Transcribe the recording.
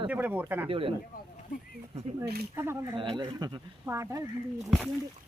അടിപൊളി മൂർഖനാണ്. അടിപൊളിയാണ്.